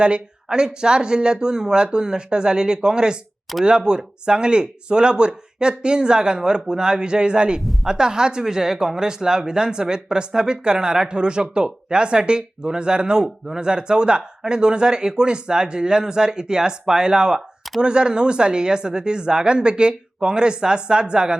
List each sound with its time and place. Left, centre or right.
0.0 s speech: right